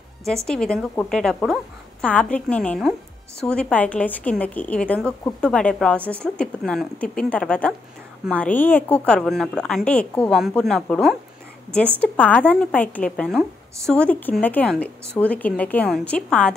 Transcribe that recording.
Just ఈ విధంగా కుట్టేటప్పుడు ఫ్యాబ్రిక్ని నేను సూది పైకి లేచి కిందకి ఈ విధంగా కుట్టుబడే ప్రాసెస్లో తిప్పుతున్నాను. తిప్పిన తర్వాత మరీ ఎక్కువ కర్వ్ ఉన్నప్పుడు, అంటే ఎక్కువ వంపు ఉన్నప్పుడు జస్ట్ పాదాన్ని పైకి లేపాను, సూది కిందకే ఉంది, సూది కిందకే ఉంచి పాదాన్ని.